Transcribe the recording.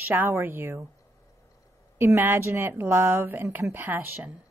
Shower you. Imagine it love and compassion.